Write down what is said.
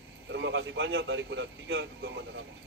Terima kasih banyak dari Kodap 3 Duga Mandaraka.